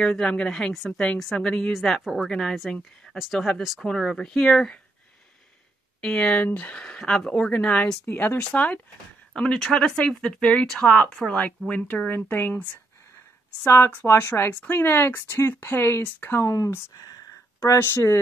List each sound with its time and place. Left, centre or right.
0.0 s a woman's voice: centre
1.7 s a woman's voice: centre
5.9 s speech: centre
8.1 s speech: left
9.3 s a woman's voice: centre
11.7 s speech: left
12.1 s speech: left
13.7 s speech: left
16.4 s speech: left
16.9 s speech: left
17.7 s speech: left